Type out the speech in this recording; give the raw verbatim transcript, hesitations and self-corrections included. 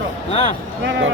হ্যাঁ।